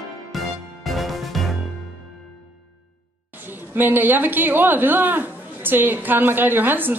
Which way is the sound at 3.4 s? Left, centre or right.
Right.